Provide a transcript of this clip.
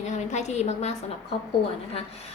นะคะเป็นไพ่ที่ดีมากๆสำหรับครอบครัวนะคะ